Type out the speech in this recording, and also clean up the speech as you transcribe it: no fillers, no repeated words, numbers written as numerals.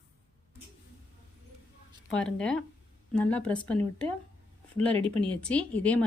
பாருங்கள், நல்லா ப்ரெஸ் பண்ணிவிட்டு ஃபுல்லாக ரெடி பண்ணியாச்சு. இதே மாதிரி.